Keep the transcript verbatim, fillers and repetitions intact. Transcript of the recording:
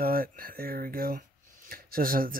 There we go. So it's